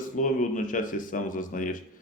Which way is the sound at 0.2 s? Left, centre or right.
Left.